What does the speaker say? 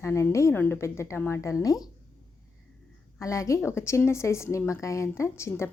రెండు పెద్ద టమాటాలని, అలాగే ఒక చిన్న సైజు నిమ్మకాయ అంత.